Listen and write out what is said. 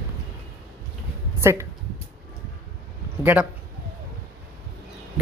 Sit. Get up.